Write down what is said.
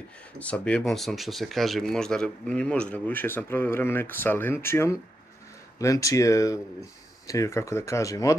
Sa bebom sam, što se kaže, možda, nije možda, nego više sam proveo vremena sa Lenčijom. Lenči je, kako da kažem,